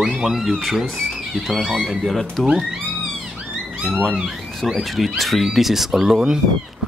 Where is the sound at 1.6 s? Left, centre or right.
Centre.